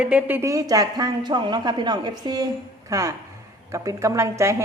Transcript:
เด็ดๆดีๆจากทางช่องเนาะค่ะพี่น้อง FC ค่ะ ก็เป็นกำลังใจให้